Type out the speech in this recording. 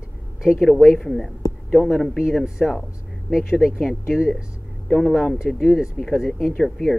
Take it away from them. Don't let them be themselves. Make sure they can't do this. Don't allow them to do this because it interferes.